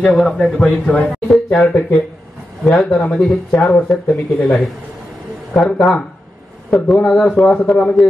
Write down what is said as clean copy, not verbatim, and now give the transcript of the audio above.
वर आपल्या डिपॉझिट ठेवायचे ते 4% व्याजदरामध्ये हे 4 वर्षात कमी केलेलं आहे. कारण का तर 2016-17 म्हणजे.